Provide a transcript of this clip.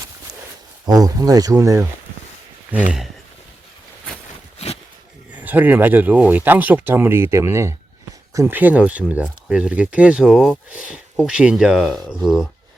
어우, 상당히 좋으네요. 예. 서리를 맞아도 이 땅속 작물이기 때문에 큰 피해는 없습니다. 그래서 이렇게 캐서 혹시 이제 그